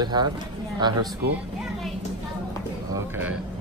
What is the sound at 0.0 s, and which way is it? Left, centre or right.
Speech, centre.